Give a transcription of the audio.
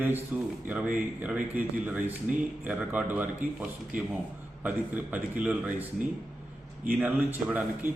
Rice 20 కేజీల రైస్ని ఎర్ర కార్డు వారికి, పసుపుకి ఏమో 10 కిలోల రైస్ని ఈ నెల నుంచి ఇవ్వడానికి.